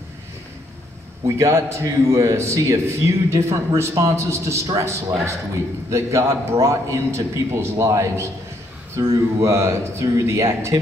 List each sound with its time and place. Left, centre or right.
1.2 s a man's voice: right